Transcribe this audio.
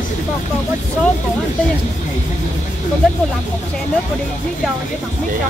Cô có số của anh Tiên. Cô đến cô làm một xe nước cô đi với cho với bạn biết cho.